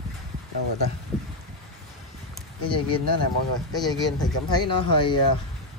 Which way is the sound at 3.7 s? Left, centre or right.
Centre.